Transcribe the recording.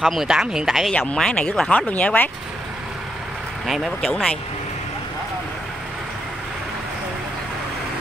018 hiện tại cái dòng máy này rất là hot luôn nha các bác. Này mấy bác chủ này.